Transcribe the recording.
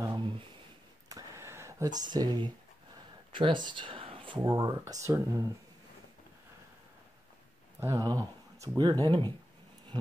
let's say, dressed for a certain, I don't know, it's a weird enemy.